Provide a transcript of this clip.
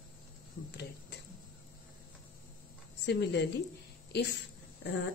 breadth. Similarly, if